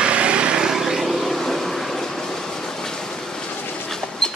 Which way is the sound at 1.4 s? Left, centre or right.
Centre.